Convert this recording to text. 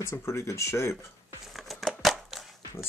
It's in pretty good shape. The